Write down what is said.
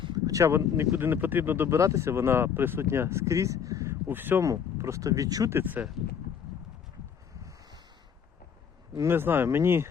Хоча нікуди не потрібно добиратися, вона присутня скрізь у всьому. Просто відчути це. Не знаю, мені.